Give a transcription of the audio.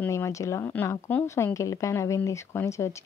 ఈ మధ్యలో నాకు. సో ఇంకెళ్ళిపోయాను అవిని తీసుకొని చర్చ్కి.